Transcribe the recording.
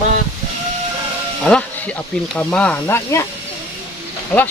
Alah, si Apin ka mana nya? Alah.